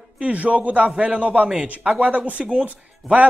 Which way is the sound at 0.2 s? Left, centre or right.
Right.